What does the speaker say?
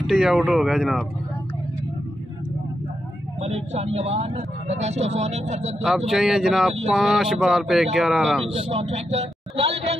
Out हो गया जनाब। अब चाहिए जनाब 5 बॉल पे 11 रन।